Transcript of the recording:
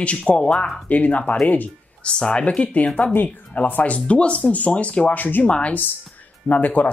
Colar ele na parede, saiba que tem a tabica. Ela faz duas funções que eu acho demais na decoração.